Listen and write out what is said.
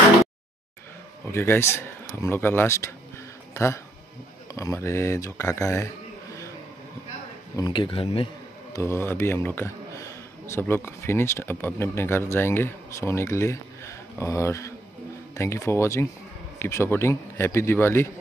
Okay guys, हम लोग का लास्ट था हमारे जो काका है उनके घर में। तो अभी हम लोग का सब लोग फिनिश्ड, अब अपने अपने घर जाएंगे सोने के लिए। और thank you for watching, keep supporting, happy Diwali.